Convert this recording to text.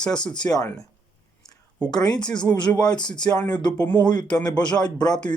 Все соціальне. Українці зловживають соціальною допомогою та не бажають брати.